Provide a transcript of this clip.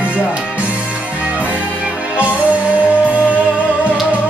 Oh.